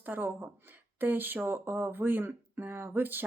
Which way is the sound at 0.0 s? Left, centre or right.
Right.